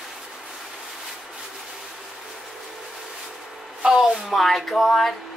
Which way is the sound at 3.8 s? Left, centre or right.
Centre.